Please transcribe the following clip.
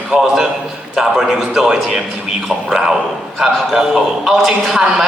ซึ่งจะ produce โดย GMMTV ของเรา ครับ ครับผม เอาจริงทันไหม